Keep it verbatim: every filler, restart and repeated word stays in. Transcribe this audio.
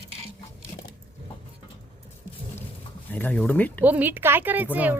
ह्याला एवढं मीठ? हो, मीठ काय करायचं?